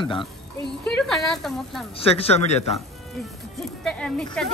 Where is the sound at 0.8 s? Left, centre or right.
Centre.